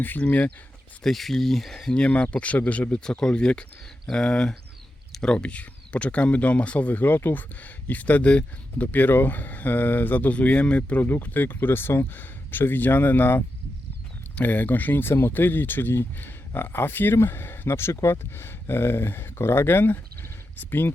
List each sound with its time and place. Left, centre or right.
0.0 s speech: left
1.0 s speech: centre; by 20.9 s left